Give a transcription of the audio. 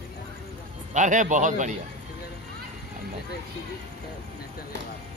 अरे बहुत बढ़िया।